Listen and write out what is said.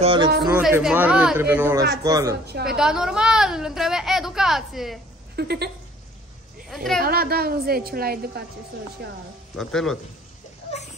Cu note mari ne trebuie nouă la școală. Păi da, normal, îmi trebuie educație. Ăla da un 10 la educație socială. La pe lot.